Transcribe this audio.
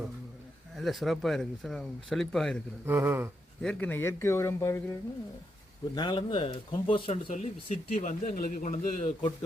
நல்ல சிறப்பாக இருக்குது, செழிப்பாக இருக்கிறது. ஏற்கனவே இயற்கை உரம் பாவிக்கிறது. நாங்கள் வந்து கம்போஸ்ட்னு சொல்லி சிட்டி வந்து எங்களுக்கு கொண்டு வந்து கொட்டு.